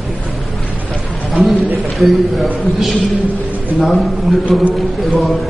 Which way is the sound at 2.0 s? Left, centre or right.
Centre.